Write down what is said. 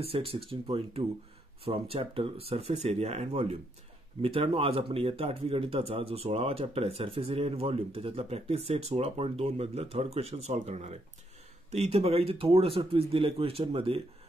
Set 16.2 from chapter Surface Area and Volume. मित्रांनो, आज आपण इयत्ता आठवी गणिताचा जो 16वा चॅप्टर आहे, surface area and volume, त्याच्यातला प्रॅक्टिस सेट 16.2 मधलं third question solve करणार आहे. तर इथे बघा, इथे थोडंसं ट्विस्ट दिलंय क्वेश्चनमध्ये.